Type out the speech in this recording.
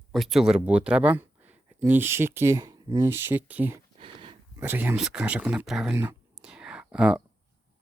Ось цю вербу треба. Нішікі, нішікі. Зараз я вам скажу, як вона правильно.